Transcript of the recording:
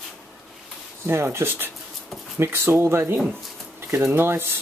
Now just mix all that in to get a nice